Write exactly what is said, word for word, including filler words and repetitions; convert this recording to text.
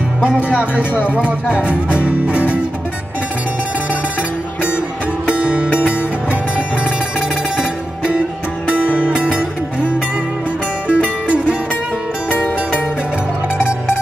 One more time, please, sir. One more time.